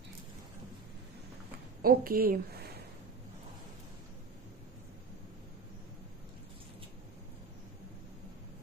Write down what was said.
Okay.